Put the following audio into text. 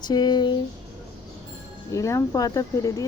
এলাম পাতা ফেলে দিয়ে।